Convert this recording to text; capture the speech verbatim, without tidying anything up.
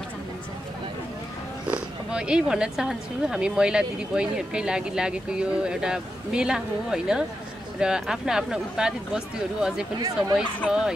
चाहनुहुन्छ? अब यही भन्न चाहन्छु, हामी महिला दिदीबहिनीहरूकै लागि लागेको यो एउटा मेला हो होइन, र आफ्ना आफ्ना उत्पादित वस्तुहरू अझै पनि समय छ।